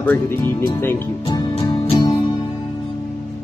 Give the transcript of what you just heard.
Break of the evening. Thank you.